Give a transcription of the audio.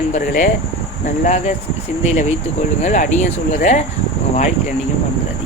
நண்பர்களே, நல்லாக சிந்தையில் வைத்துக் கொள்ளுங்கள். அடியன் சொல்வதை உங்கள் வாழ்க்கையில் என்றைக்கும் மறந்துடாதீங்க.